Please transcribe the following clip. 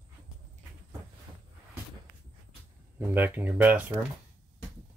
And back in your bathroom.